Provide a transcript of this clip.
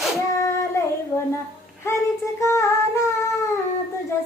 आलय वन हरीच काना तुझ्या.